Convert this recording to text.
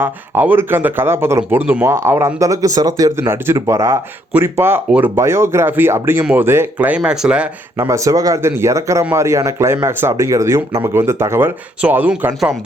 அவருக்கு அந்த கதாபாத்திரம் பொருந்துமா? அவர் அந்த அளவுக்கு சிரத்தை எடுத்து நடிச்சிருப்பாரா? குறிப்பாக ஒரு பயோகிராஃபி அப்படிங்கும் போது கிளைமேக்ஸில் நம்ம சிவகார்த்திகேயன் இறக்குற மாதிரியான கிளைமேக்ஸ் அப்படிங்கிறதையும் நமக்கு வந்து தகவல். ஸோ அதுவும் கன்ஃபார்ம்.